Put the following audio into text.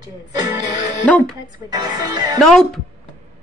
Nope. Nope.